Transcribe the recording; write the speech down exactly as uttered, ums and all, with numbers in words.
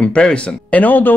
comparison. And although